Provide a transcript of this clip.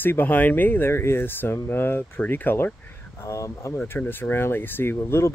See behind me, there is some pretty color. I'm going to turn this around, let you see a little